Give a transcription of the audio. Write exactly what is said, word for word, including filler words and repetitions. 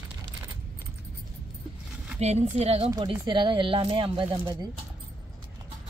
பெருஞ்சீரகம் பொடி சீரகம் எல்லாமே ஐம்பது ஐம்பது.